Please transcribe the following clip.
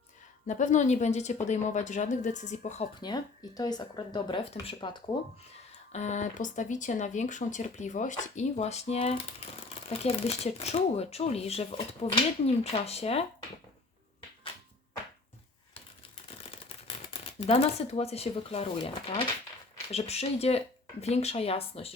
Na pewno nie będziecie podejmować żadnych decyzji pochopnie i to jest akurat dobre w tym przypadku. Postawicie na większą cierpliwość i właśnie tak jakbyście czuli, że w odpowiednim czasie dana sytuacja się wyklaruje, tak? Że przyjdzie większa jasność.